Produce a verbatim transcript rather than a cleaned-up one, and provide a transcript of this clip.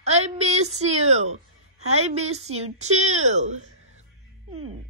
I miss you. I miss you too. Hmm.